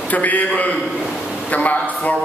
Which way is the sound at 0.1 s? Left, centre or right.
Left.